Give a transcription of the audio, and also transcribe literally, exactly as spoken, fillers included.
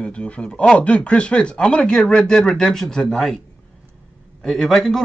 Gonna do it for the. Oh, dude, Chris Fitz, I'm gonna get Red Dead Redemption tonight. If I can go.